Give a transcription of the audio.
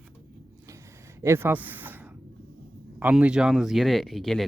Esas anlayacağınız yere gelelim.